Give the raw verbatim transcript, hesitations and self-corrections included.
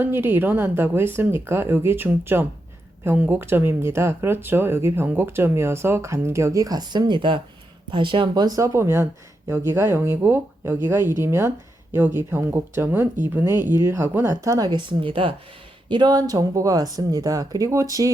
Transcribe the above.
일이 일어난다고 했습니까? 여기 중점, 변곡점입니다. 그렇죠. 여기 변곡점이어서 간격이 같습니다. 다시 한번 써보면 여기가 영이고 여기가 일이면 여기 변곡점은 이분의 일하고 나타나겠습니다. 이러한 정보가 왔습니다. 그리고 G.